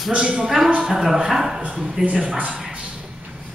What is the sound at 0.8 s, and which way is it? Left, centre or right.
Speech, centre.